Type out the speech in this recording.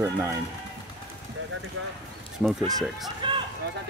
At 9. Smoke at 6.